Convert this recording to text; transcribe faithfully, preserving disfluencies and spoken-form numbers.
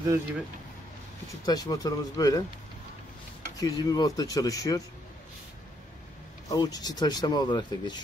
Gördüğünüz gibi küçük taş motorumuz böyle. iki yüz yirmi voltta çalışıyor. Avuç içi taşlama olarak da geçiyor.